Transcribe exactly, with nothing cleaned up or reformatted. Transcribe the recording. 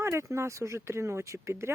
Нас уже три ночі підряд.